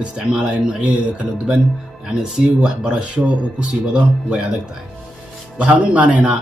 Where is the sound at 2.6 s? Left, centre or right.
Centre.